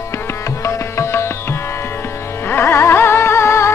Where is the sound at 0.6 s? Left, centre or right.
Left.